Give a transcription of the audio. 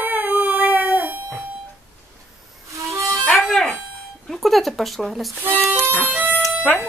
Ну куда ты пошла, Аляска?